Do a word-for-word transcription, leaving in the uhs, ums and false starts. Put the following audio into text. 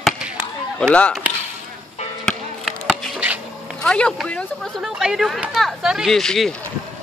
Wala. Ayaw, kuya sa sulaw kayo daw kita. Sorry. Sige, sige.